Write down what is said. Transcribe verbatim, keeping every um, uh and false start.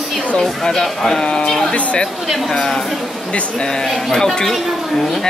So uh, the, uh, this set, uh, this uh, cow two.